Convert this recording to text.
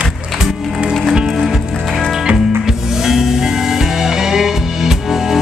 (no speech)